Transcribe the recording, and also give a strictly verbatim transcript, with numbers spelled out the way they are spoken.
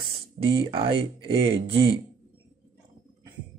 D I A G.